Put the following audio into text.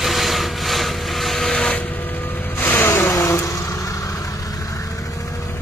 (no speech)